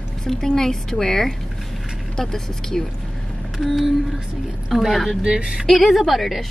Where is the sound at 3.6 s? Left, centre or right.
Centre.